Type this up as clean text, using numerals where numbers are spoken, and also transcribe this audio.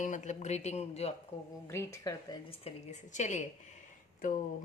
मतलब ग्रीटिंग जो आपको वो ग्रीट करता है जिस तरीके से। चलिए तो।